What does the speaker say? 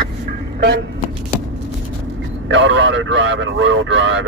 El Dorado Drive and Royal Drive.